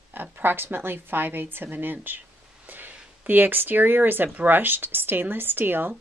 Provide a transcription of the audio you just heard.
approximately 5/8 of an inch. The exterior is a brushed stainless steel.